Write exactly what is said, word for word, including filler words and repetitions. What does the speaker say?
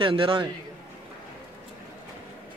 अंधेरा है।